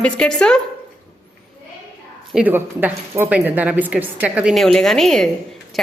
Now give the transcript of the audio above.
Biscuits ఇదిగో దా, open చేద్దాం. Biscuits చెక్క తినేవులే కానీ.